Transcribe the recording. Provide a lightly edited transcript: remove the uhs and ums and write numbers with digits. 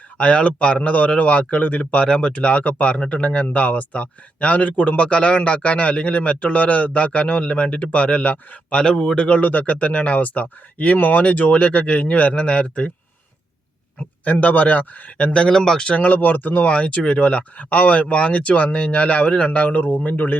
അയാൾ പറഞ്ഞത് ഓരോരോ വാക്കുകൾ ഇതിൽ പറയാൻ പറ്റില്ല. അതൊക്കെ പറഞ്ഞിട്ടുണ്ടെങ്കിൽ എന്താ അവസ്ഥ? ഞാനൊരു കുടുംബകലഹം ഉണ്ടാക്കാനോ അല്ലെങ്കിൽ മറ്റുള്ളവരെ ഇതാക്കാനോ വേണ്ടിയിട്ട് പറയല്ല. പല വീടുകളിലും ഇതൊക്കെ തന്നെയാണ് അവസ്ഥ. ഈ മോന് ജോലിയൊക്കെ കഴിഞ്ഞ് വരുന്ന നേരത്ത് എന്താ പറയുക, എന്തെങ്കിലും ഭക്ഷണങ്ങൾ പുറത്തുനിന്ന് വാങ്ങിച്ച് വരുമല്ലോ. ആ വാങ്ങിച്ച് വന്നു കഴിഞ്ഞാൽ അവർ രണ്ടാളും റൂമിന്റെ ഉള്ളിൽ.